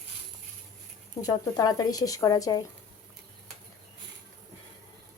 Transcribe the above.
যত তাড়াতাড়ি শেষ করা যায়।